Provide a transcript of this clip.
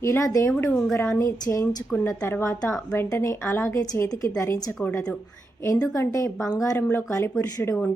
ఇలా దేవుడు ఉంగరాన్ని చేయించుకున్న తర్వాత వెంటనే అలాగే చేతికి ధరించకూడదు. ఎందుకంటే బంగారంలో కలిపురుషుడు.